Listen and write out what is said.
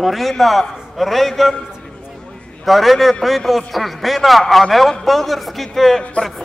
Дори на Рейгън дарението идва от чужбина, а не от българските представители.